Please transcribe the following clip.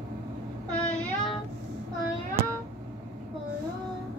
Fire, fire, fire.